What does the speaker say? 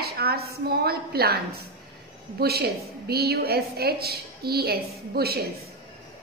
Are small plants. Bushes, B-U-S-H-E-S, bushes.